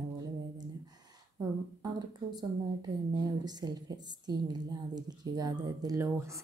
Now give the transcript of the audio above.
പോലെ വേദന, അവർക്ക് സ്വന്തമായിട്ട് തന്നെ ഒരു സെൽഫ് എസ്റ്റീം ഇല്ലാതിരിക്കുക, അതായത് ലോ.